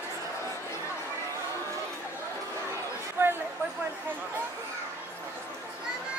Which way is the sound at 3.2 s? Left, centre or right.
Right.